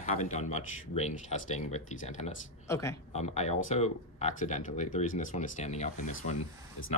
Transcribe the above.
Haven't done much range testing with these antennas. Okay. I also accidentally, the reason this one is standing up and this one is not.